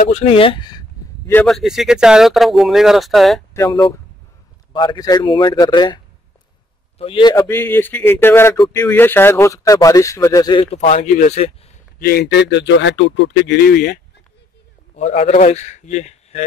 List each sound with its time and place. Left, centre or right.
0.1 s a sound: left
1.4 s speech: centre
3.5 s a man's voice: centre
7.0 s a man's voice: left
7.4 s speech: centre; by 11.7 s left
12.0 s speech: left
15.0 s a man's voice: left